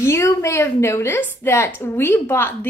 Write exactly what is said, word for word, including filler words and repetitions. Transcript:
You may have noticed that we bought